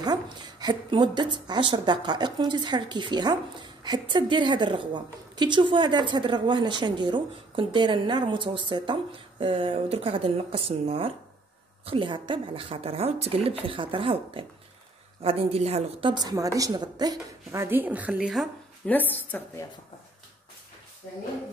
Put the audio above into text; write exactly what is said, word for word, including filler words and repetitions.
حتى مده عشر دقائق وانت تحركي فيها حتى دير هاد الرغوه. كي تشوفوها دارت هاد الرغوه هنا شنديرو، كنت دايرة النار متوسطه، أه ودركا غادي نقص النار، خليها طيب على خاطرها وتقلب في خاطرها وطيب. غادي ندير لها الغطا بصح ما غاديش نغطيه، غادي نخليها نصف تغطيه فقط يعني.